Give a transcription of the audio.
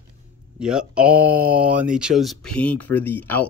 Yep. Oh, and they chose pink for the